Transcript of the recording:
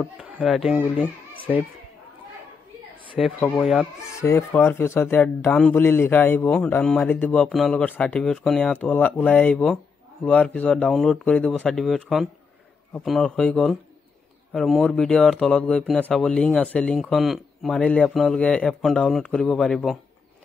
Writing বুলি save হ'ব। ইয়াত save হোৱাৰ পিছত ইয়াত ডান বুলি লিখা আহিব, ডান মাৰি দিব। আপোনালোকৰ চাৰ্টিফিকেটখন ইয়াত ওলাই আহিব। ওলোৱাৰ পিছত ডাউনলোড কৰি দিব চাৰ্টিফিকেটখন, আপোনাৰ হৈ গ'ল। আৰু মোৰ ভিডিঅ'ৰ তলত গৈ পিনে চাব, লিংক আছে, লিংকখন মাৰিলে আপোনালোকে এপখন ডাউনলোড কৰিব পাৰিব।